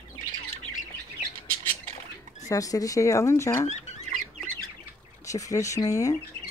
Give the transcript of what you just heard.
Serseri şeyi alınca çiftleşmeyi.